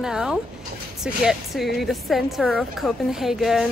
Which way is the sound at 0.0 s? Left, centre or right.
Centre.